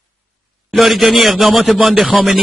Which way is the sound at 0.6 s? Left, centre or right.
Centre.